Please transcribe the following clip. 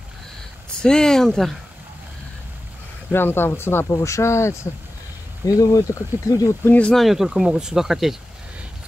Центр. Прям там цена повышается. Я думаю, это какие-то люди вот по незнанию только могут сюда хотеть.